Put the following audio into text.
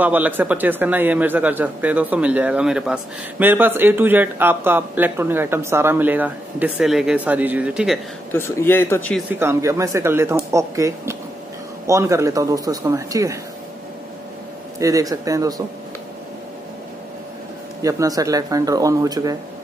आप अलग से परचेज करना है, ये मेरे से कर सकते हैं दोस्तों, मिल जाएगा मेरे पास। मेरे पास A to Z आपका इलेक्ट्रॉनिक आइटम सारा मिलेगा, डिश से लेके सारी चीजें, ठीक है। तो ये तो चीज थी काम की। अब मैं इसे कर लेता हूँ ओके, ऑन कर लेता हूँ दोस्तों इसको मैं, ठीक है। ये देख सकते हैं दोस्तों, ये अपना satellite finder on हो चुका है।